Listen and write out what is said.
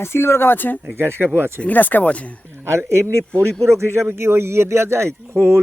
Silver cup আছে, gas কাপও আছে, গ্রাস cup আছে। আর এমনি পরিপূরক হিসাবে কি ওই ইয়ে দেওয়া যায়, খোল?